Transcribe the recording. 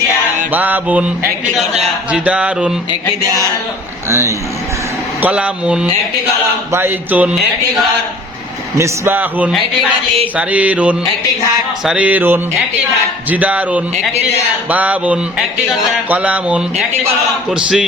বাবুন। একটি দরজা। জিদারুন। একটি দেয়াল। কলামুন। একটি কলম। বাইতুন। একটি ঘর। মিসবাহুন। একটি বাতি। সারিরুন। একটি খাট। সারিরুন। একটি খাট। জিদারুন। একটি দেয়াল। বাবুন। একটি দরজা। কলামুন। একটি কলম। কুরসি।